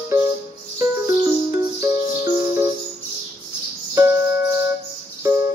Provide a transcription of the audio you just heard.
(no speech)